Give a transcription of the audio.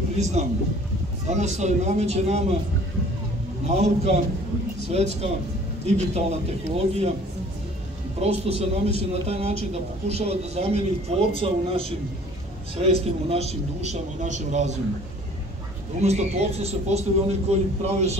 Priznamo. Danas se nameće nama nauka, svetska, digitalna tehnologija i prosto se nameće na taj način da pokušava da zameni tvorca u našim svestima, u našim dušama, u našem razumu. Da umesto tvorca se postavi oni koji prave.